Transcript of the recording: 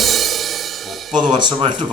30 വർഷമായിട്ട്.